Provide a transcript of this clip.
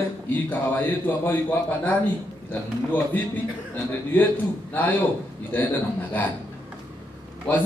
Hii kahawa yetu ambayo iko hapa ndani itanunuliwa vipi na ndengu yetu nayo itaenda namna gani?